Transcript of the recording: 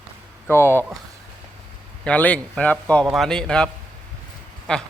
ก็ งานเร่งนะครับ ก็ประมาณนี้นะครับ อ่ะ